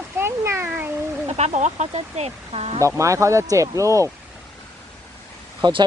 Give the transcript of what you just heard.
ได้หน่อย ป๊าป๊าบอกว่าเขาจะเจ็บครับ ดอกไม้เขาจะเจ็บลูก เขาใช้